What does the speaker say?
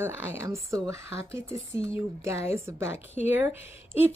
I am so happy to see you guys back here. If